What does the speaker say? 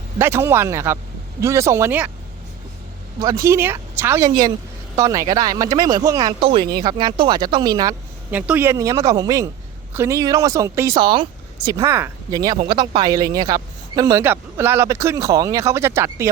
ได้ทั้งวันนะครับ you จะส่งวันเนี้ย วันที่เนี้ยเช้าเย็นๆตอนไหนก็ได้ มันจะไม่เหมือนพวกงานตู้อย่างนี้ครับ งานตู้อาจจะต้องมีนัด อย่างตู้เย็นอย่างเงี้ยเมื่อก่อนผมวิ่ง คืนนี้ you ต้องมาส่งตี 2:15อย่างเงี้ยผมก็ต้องไปอะไรเงี้ยครับ มันเหมือนกับเวลาเราไปขึ้นของเนี่ยเขาก็จะจัดเตรียม